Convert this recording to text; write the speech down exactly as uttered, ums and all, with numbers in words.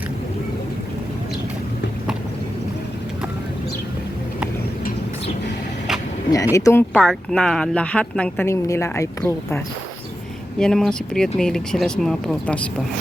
Yan, itong park na lahat ng tanim nila ay prutas. Yan ang mga Cypriot, mahilig sila sa mga prutas ba.